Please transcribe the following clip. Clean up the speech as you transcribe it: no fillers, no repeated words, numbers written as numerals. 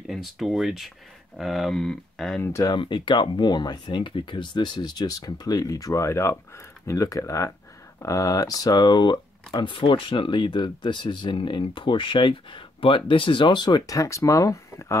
In storage, and it got warm, I think, because this is just completely dried up. I mean, look at that. So unfortunately, this is in poor shape, but this is also a Tax model.